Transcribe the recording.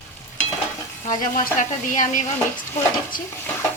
ভাজা মশলাটা দিয়ে আমি এবার মিক্সড করে দিচ্ছি।